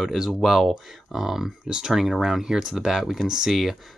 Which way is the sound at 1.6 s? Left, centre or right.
Centre.